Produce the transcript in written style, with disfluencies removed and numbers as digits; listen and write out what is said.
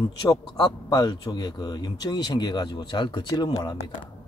왼쪽 앞발 쪽에 그 염증이 생겨 가지고 잘 걷지를 못합니다.